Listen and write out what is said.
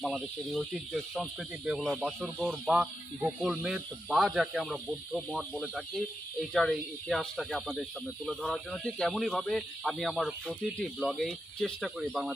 বাংলাদেশের এই ঐতিহ্য সংস্কৃতি বেহুলার বাসরঘর বা গোকুল মেধ বা যাকে আমরা বৌদ্ধ মঠ বলে থাকি, এইটার এই ইতিহাসটাকে আপনাদের সামনে তুলে ধরার জন্য। ঠিক এমনইভাবে আমি আমার প্রতিটি ব্লগেই চেষ্টা করি।